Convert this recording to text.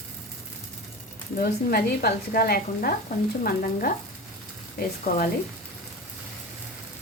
దోశని మరీ పలచగా లేకుండా కొంచెం మందంగా వేసుకోవాలి.